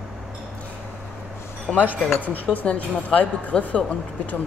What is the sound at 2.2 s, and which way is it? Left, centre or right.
Speech, left.